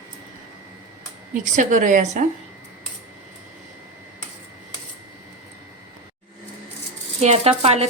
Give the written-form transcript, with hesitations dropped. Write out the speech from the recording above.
Mix करूया असं. हे आता पालक.